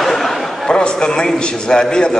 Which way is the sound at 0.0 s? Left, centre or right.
Centre.